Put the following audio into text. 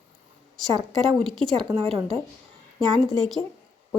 ശർക്കര ഉരുക്കി ചേർക്കുന്നവരുണ്ട്. ഞാനിതിലേക്ക്